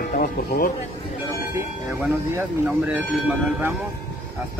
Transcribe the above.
Por favor. Claro que sí. Buenos días, mi nombre es Luis Manuel Ramos. Hasta